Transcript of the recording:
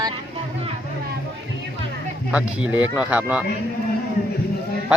ผักขี้เหล็กเนาะครับเนาะ